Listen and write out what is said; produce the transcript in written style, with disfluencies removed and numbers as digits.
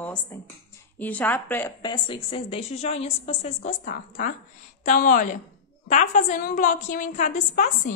Gostem. E já peço aí que vocês deixem o joinha se vocês gostar, tá? Então, olha, tá fazendo um bloquinho em cada espacinho.